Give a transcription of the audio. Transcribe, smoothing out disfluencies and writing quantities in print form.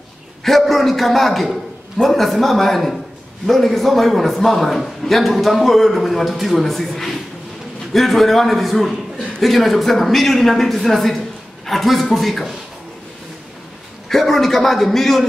Hebron Kamage. Mbona mnasimama yani? Ndio nikisoma hivyo unasimama yani. Yaani tukutambue wewe ndio mwenye matatizo na sisi. Ili tuelewane vizuri. Hiki ninachosema milioni 296 hatuwezi kufika. Hebron Kamage milioni.